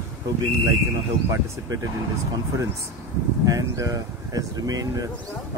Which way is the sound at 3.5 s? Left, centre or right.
Right.